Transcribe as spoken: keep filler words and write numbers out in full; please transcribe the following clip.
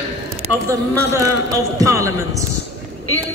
Of the Mother of Parliaments. In